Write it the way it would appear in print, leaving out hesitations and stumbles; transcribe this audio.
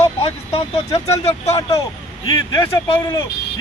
పాకిస్తాన్తో చర్చలు జరుపుతా అంటావు. ఈ దేశ పౌరులు.